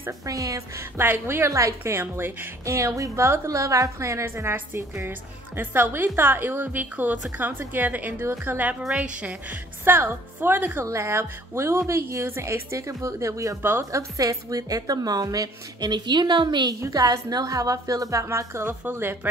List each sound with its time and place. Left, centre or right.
0.3 s a woman's voice: right
0.9 s a woman's voice: right
2.0 s a woman's voice: right
2.6 s a woman's voice: right
8.8 s a woman's voice: centre
9.8 s a woman's voice: right
13.6 s a woman's voice: right
13.9 s a woman's voice: right
16.9 s a woman's voice: right